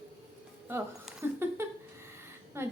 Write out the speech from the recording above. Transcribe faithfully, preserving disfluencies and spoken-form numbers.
Oh.